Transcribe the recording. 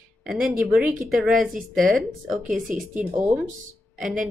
And then diberi kita resistance, okay, 16 ohms. And then